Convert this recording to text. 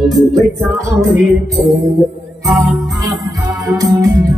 会早年哦啊啊。